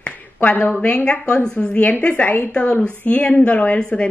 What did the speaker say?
Cuando venga con sus dientes ahí todo luciéndolo él su.